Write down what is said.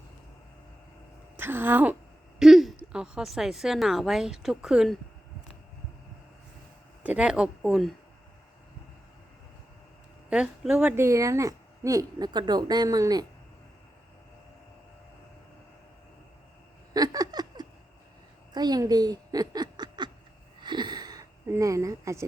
เท้า เอาเข้าใส่เสื้อหนาวไว้ทุกคืน จะได้อบอุ่น เอ๊ะ หรือว่าดีนะเนี่ย นี่ แล้วกระดกได้มั่งเนี่ย ก็ยังดี ไม่แน่นะ อาจจะ